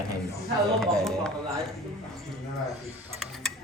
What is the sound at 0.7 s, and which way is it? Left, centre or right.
Speech, centre.